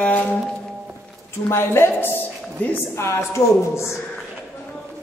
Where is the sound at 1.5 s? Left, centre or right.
Left.